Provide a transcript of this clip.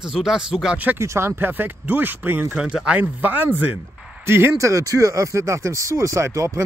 Sodass sogar Jackie Chan perfekt durchspringen könnte. Ein Wahnsinn! Die hintere Tür öffnet nach dem Suicide Door.